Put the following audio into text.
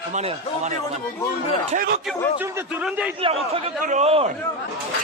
그만해요. 그만해요. 태극기 왜 저런데 드러내냐고 태극기를.